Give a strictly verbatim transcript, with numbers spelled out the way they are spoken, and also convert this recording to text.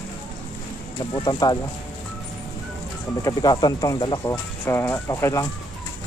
Nabutan tayo. So may kabigatan tong dala ko. So okay lang.